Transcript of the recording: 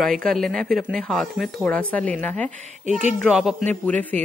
Dry कर लेना है। फिर अपने हाथ में थोड़ा सा लेना है, एक एक ड्रॉप अपने पूरे फेस।